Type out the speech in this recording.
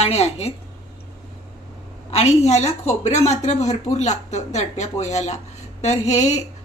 आहेत आणि ह्याला खोबरं मात्र भरपूर लागतं दडप्या पोह्याला. तर हे.